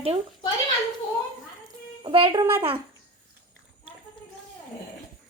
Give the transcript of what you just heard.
देऊ? बेडरूमात हा.